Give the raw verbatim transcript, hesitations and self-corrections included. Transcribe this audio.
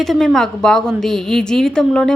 జీవితమే మాకు బాగుంది, ఈ జీవితంలోనే.